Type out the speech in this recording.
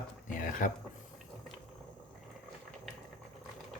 นี่นะครับ